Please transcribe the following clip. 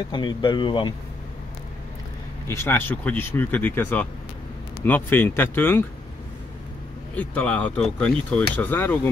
Ami itt belül van. És lássuk, hogy is működik ez a napfénytetőnk. Itt találhatók a nyitó és a záró.